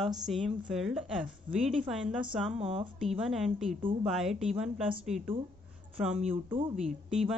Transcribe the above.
Same field F. We define the sum of T1 and T2 by T1 plus T2 from U to V. T1.